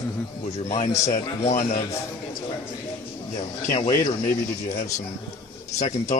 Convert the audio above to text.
Was your mindset one of, can't wait, or maybe did you have some second thoughts?